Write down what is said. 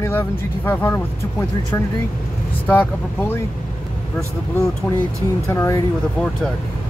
2011 GT500 with a 2.3 Trinity, stock upper pulley versus the blue 2018 10R80 with a Vortec.